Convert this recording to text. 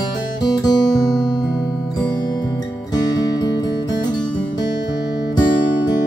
(no speech)